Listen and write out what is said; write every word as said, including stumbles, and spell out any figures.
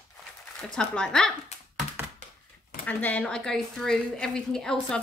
the tub like that. And then I go through everything else I've